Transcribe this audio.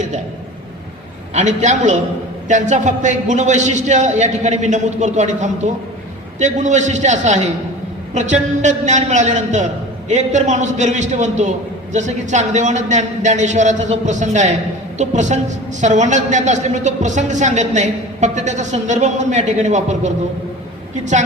आहे आणि त्यामुळं त्यांचा फक्त एक गुणवैशिष्ट्य या ठिकाणी मी नमूद करतो आणि थांबतो. ते गुणवैशिष्ट्य असं आहे, प्रचंड ज्ञान मिळाल्यानंतर एक तर माणूस गर्विष्ठ बनतो. जसं की चांगदेवानं ज्ञानेश्वराचा जो प्रसंग आहे तो प्रसंग सर्वांनाच ज्ञात असल्यामुळे तो प्रसंग सांगत नाही, फक्त त्याचा संदर्भ म्हणून मी या ठिकाणी वापर करतो की.